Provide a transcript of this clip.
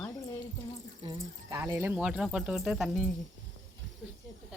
காலையில் மோட்டரை போட்டு விட்டு தண்ணி.